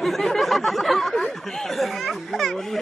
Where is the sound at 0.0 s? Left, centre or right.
Centre.